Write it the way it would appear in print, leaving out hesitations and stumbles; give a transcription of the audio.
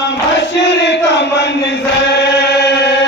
हश्र का मंज़र।